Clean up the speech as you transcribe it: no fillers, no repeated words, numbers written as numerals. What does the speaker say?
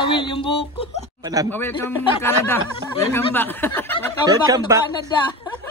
Will yung buhok ko. Welcome Canada. Welcome back. Welcome back to Canada.